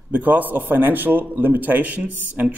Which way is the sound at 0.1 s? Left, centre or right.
Right.